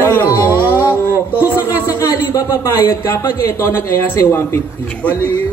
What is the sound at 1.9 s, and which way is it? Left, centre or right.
Speech, left.